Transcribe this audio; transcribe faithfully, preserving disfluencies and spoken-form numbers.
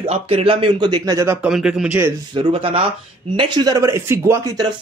आप केरला में उनको देखना चाहते हो, आप कमेंट करके मुझे जरूर बताना। Next user F C Goa की तरफ।